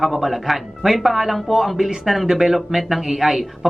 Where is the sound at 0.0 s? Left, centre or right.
Centre.